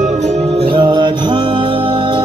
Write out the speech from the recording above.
Radha.